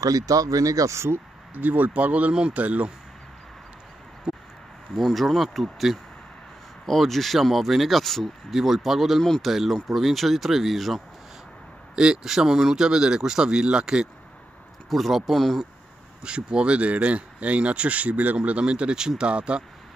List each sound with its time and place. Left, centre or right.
1.5 s speech: right
4.3 s a sound: right
4.9 s speech: centre
8.5 s speech: centre
11.9 s speech: right
14.9 s speech: centre
16.2 s speech: right